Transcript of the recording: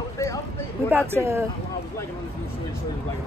We about to.